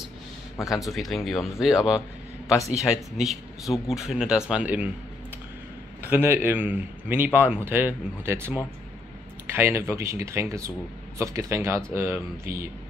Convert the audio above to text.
Man kann so viel trinken, wie man will, aber was ich halt nicht so gut finde, dass man drinnen im Minibar, im Hotel, im Hotelzimmer, keine wirklichen Getränke, so Softgetränke hat, wie